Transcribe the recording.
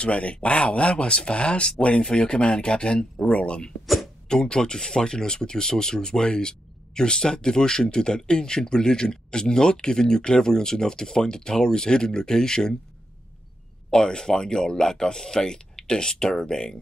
Ready. Wow, that was fast. Waiting for your command, Captain. Roll 'em. Don't try to frighten us with your sorcerer's ways. Your sad devotion to that ancient religion has not given you clairvoyance enough to find the tower's hidden location. I find your lack of faith disturbing.